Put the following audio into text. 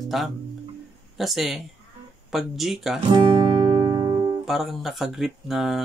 Thumb. Kasi, pag G ka, parang nakagrip na.